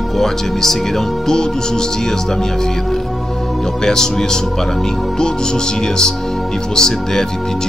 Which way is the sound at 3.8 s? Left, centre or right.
Centre.